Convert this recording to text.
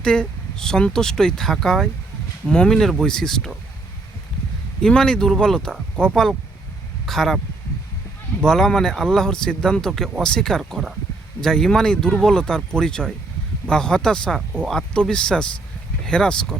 সন্তুষ্টই থাকাই মমিনের বৈশিষ্ট্য। ইমানি দুর্বলতা, কপাল খারাপ বলা মানে আল্লাহর সিদ্ধান্তকে অস্বীকার করা, যা ইমানি দুর্বলতার পরিচয় বা হতাশা ও আত্মবিশ্বাস হ্রাস করা।